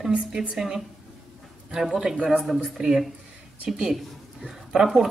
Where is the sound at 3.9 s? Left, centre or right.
Centre.